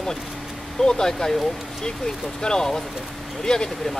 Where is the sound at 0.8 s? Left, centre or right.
Centre.